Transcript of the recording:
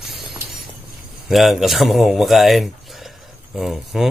Yan, kasama ko kumakain.